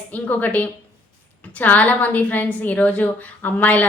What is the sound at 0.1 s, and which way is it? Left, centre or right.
A woman's voice, left.